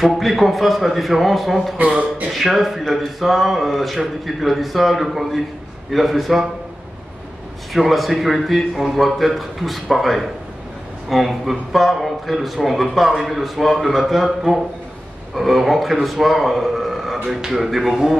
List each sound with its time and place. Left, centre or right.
0.0 s speech: centre
1.8 s speech: right
2.3 s speech: centre
7.7 s a man's voice: centre